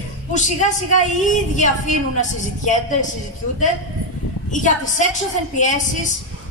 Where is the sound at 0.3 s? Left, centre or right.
Centre.